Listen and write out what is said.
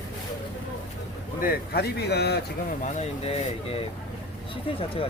근데 가리비가 지금은 10,000원인데 이게 시세 자체가.